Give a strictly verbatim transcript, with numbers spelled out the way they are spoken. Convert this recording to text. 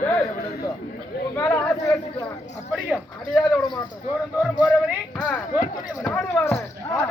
உன் மேல ஆசை வச்சுட்டேன். அப்படியா? அடியாத விட மாட்டோம். தூரம் தூரம் போறவனே. ஆ. தோல் துணை. நானும் வரேன்.